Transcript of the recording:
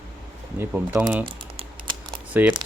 นี่ผมต้อง save.